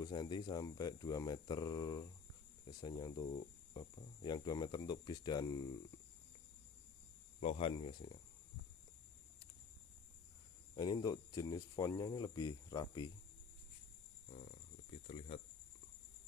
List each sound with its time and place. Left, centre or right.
0.0 s speech: centre
7.3 s speech: left
10.8 s speech: centre
14.3 s cricket: left
15.0 s speech: centre